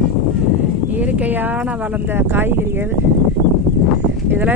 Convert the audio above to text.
இயற்கையான வளர்ந்த காய்கறிகள் இதெல்லாம்.